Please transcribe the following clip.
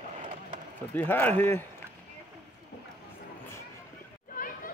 It's a bit hard here.